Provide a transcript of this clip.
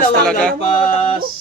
Talaga. Lagpas.